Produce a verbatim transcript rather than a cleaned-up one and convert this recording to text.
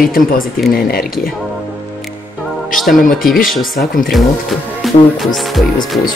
Ritam pozitivne energije. Šta me motiviše u svakom trenutku? Ukus koji uzbuđuje.